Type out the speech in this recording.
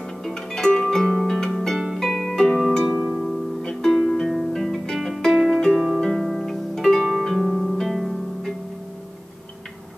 (no speech)